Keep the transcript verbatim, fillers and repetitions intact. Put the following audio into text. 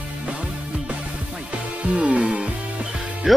Hmm.